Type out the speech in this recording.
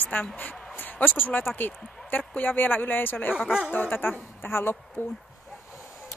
Olisiko sulla jotakin terkkuja vielä yleisölle, joka katsoo tätä tähän loppuun?